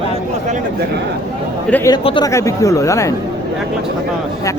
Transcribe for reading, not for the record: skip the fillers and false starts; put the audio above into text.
এটা কত টাকায় বিক্রি হলো জানেন? 1,27,000।